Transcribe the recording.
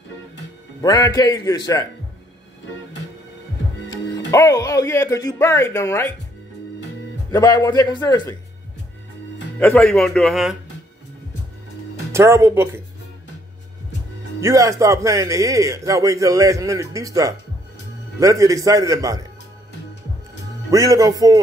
Brian Cage get a shot. Oh yeah, because you buried them, right? Nobody won't take them seriously. That's why you won't do it, huh? Terrible booking. You gotta start planning ahead. Stop waiting until the last minute to do stuff. Let us get excited about it. We looking forward.